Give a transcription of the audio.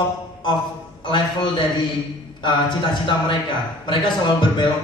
Of level dari cita-cita mereka. Mereka selalu berbelok.